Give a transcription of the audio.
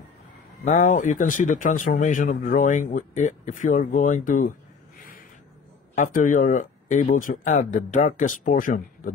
Now you can see the transformation of the drawing. If you're going to, after you're able to add the darkest portion, the